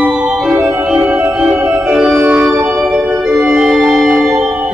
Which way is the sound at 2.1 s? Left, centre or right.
Right.